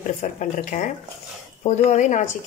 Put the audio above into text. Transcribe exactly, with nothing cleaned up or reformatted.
Prefer பண்ணிருக்கேன். பொதுவாகவே நான் சிக்கன்.